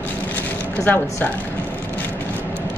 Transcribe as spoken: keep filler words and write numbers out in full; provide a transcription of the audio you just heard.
'Cause that would suck.